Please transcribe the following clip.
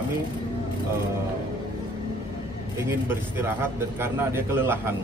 Kami ingin beristirahat dan karena dia kelelahan.